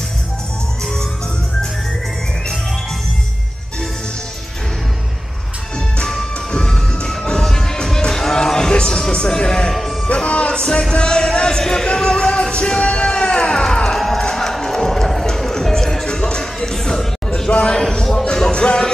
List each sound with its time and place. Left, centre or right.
6.5 s music: left
10.0 s music: left
13.9 s music: centre
17.5 s a sound: left
17.7 s a sound: centre
18.2 s music: centre